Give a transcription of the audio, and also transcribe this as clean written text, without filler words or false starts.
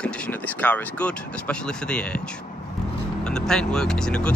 Condition of this car is good, especially for the age. And the paintwork is in a good